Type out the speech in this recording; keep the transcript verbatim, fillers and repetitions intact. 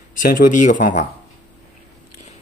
先说第一个方法。